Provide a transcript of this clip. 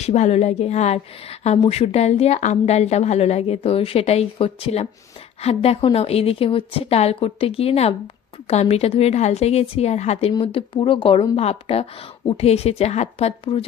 ভালো লাগে। আর মুসুর ডাল দিয়ে আম ডালটা ভালো লাগে, তো সেটাই করছিলাম। আর দেখো না, এদিকে হচ্ছে ডাল করতে গিয়ে না গামলিটা ধরে ঢালতে গেছি, আর হাতের মধ্যে পুরো গরম ভাবটা উঠে এসেছে, হাত ফাত পুরো।